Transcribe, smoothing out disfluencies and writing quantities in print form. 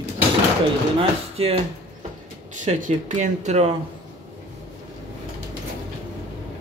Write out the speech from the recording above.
311, trzecie piętro.